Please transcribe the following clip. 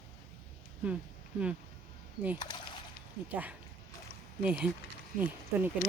นี่ นี่จ้ะ นี่ นี่ ตัวนี้ก็